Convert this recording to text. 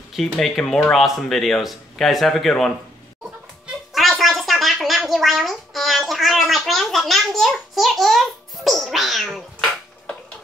Keep making more awesome videos. Guys, have a good one. Alright, so I just got back from Mountain View, Wyoming, and in honor of my friends at Mountain View, here is Speed Round.